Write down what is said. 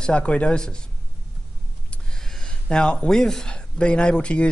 Sarcoidosis. Now, we've been able to use